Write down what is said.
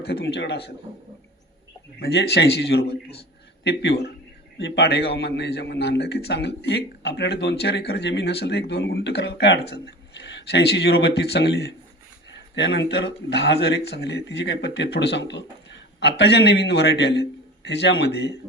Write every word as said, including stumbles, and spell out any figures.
ते तुमच्याकडे असेल म्हणजे शहाऐंशी झिरो बत्तीस ते प्युअर म्हणजे पाडेगावमधनं याच्यामधनं आणलं की चांगलं. एक आपल्याकडे दोन चार एकर जमीन असेल तर एक दोन गुंठ करायला काय अडचण नाही. शहाऐंशी झिरो बत्तीस चांगली आहे. त्यानंतर दहा हजार एक चांगली आहे. तिची काय पत्ते आहेत थोडं सांगतो. आता ज्या नवीन व्हरायटी आल्या ह्याच्यामध्ये.